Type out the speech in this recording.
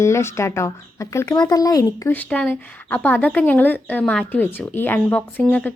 ഇഷ്ടമാണ് കേട്ടോ. മക്കൾക്ക് മാത്രമല്ല എനിക്കും ഇഷ്ടമാണ്. അപ്പോൾ അതൊക്കെ ഞങ്ങൾ മാറ്റി വെച്ചു. ഈ അൺബോക്സിംഗ് ഒക്കെ.